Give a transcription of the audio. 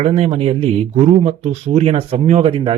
ಎರಡನೇ ಮನೆಯಲ್ಲಿ ಗುರು ಮತ್ತು ಸೂರ್ಯನ ಸಂಯೋಗದಿಂದಾಗಿ.